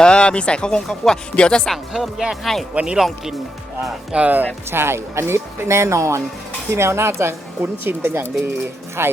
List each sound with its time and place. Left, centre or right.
0.0 s speech: centre
1.6 s speech: centre
2.4 s speech: centre
2.7 s speech: centre
4.1 s speech: right
4.7 s speech: right
6.7 s speech: right
7.6 s speech: right